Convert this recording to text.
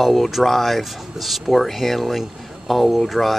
All-wheel drive, the sport handling all-wheel drive.